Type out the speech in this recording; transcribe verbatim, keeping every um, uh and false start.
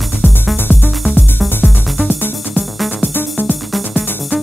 (no speech)